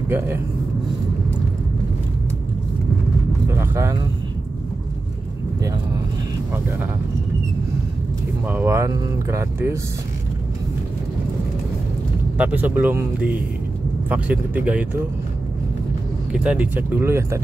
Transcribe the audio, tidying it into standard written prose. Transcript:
Ya. Silakan yang ada himbauan gratis. Tapi sebelum di vaksin ketiga itu kita dicek dulu ya tadi.